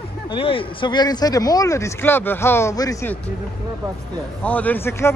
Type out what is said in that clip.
Anyway, so we are inside the mall, this club. Where is it? There's a club upstairs. Oh, there is a club.